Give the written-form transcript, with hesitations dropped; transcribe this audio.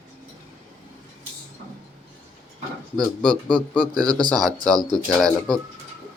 बघ बघ बघ बघ, त्याचा कसा हात चालतो खेळायला बघ.